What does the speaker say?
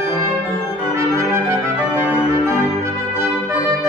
(no speech)